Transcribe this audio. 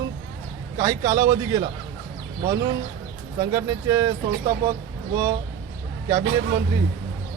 काही कालावधी गेला, म्हणून संघटनेचे संस्थापक व कॅबिनेट मंत्री.